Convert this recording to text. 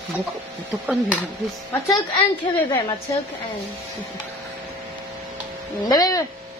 Butukan din, guys. Matukan ka, bebe. Matukan. Bebe, bebe.